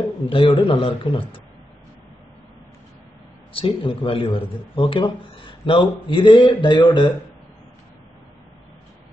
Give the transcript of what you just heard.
Diode நல்லா இருக்குன்னு அர்த்தம். சரி, எனக்கு வேல்யூ வருது. ஓகேவா? நவ் இதே டயோடு.